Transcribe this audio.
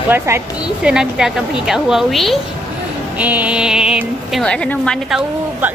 Puas hati. So now kita akan pergi kat Huawei and tengok kat sana, mana tahu.